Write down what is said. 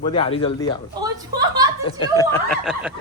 બધી હારી જલ્દી આવે. ઓછું.